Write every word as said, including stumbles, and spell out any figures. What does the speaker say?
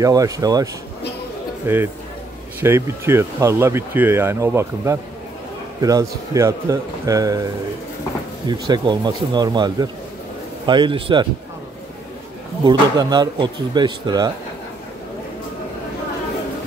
Yavaş yavaş e, şey bitiyor, tarla bitiyor yani o bakımdan biraz fiyatı e, yüksek olması normaldir. Hayırlı işler. Burada da nar otuz beş lira.